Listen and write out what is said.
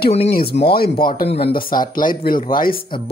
Tuning is more important when the satellite will rise above.